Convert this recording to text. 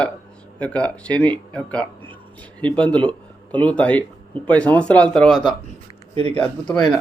యొక్క శని యొక్క ఇబ్బందులు తొలగుతాయి. 30 సంవత్సరాల తర్వాత వీరికి అద్భుతమైన.